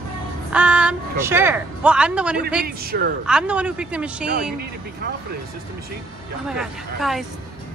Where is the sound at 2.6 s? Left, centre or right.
Right.